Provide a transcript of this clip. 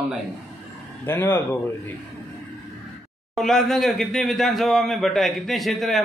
Online. धन्यवाद बाबू जी। उल्हासनगर कितने विधानसभा में बटा है, कितने क्षेत्र है?